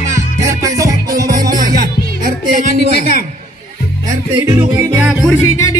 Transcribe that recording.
RT 1 mana? Ya. RT Jangan dipegang. RT Didudukin ya, kursinya.